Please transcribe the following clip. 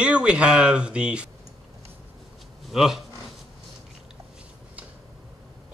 Here we have the... Ugh.